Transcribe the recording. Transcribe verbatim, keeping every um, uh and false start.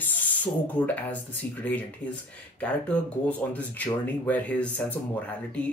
So good as the secret agent. His character goes on this journey where his sense of morality